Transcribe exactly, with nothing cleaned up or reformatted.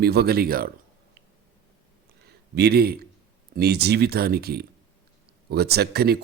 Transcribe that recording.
ఇవ్వగలిగాడు. వీరే నీ జీవితానికి ఒక చక్కని.